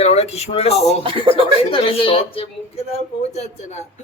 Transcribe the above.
আমরা কি সুন্দর একটা ও, তো ভেসে যাচ্ছে, মুখে তো আর পৌঁছাচ্ছে না।